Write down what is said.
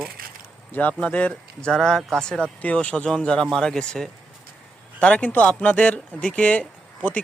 যে আপনাদের যারা কাছের আত্মীয় স্বজন যারা মারা গেছে, তারা কিন্তু আপনাদের দিকে প্রতি।